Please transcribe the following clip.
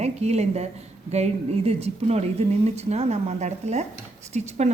கீழே இந்த கைட் இது ஜிப்புனோட இது நின்றுச்சுன்னா நம்ம அந்த இடத்துல ஸ்டிச் பண்ண.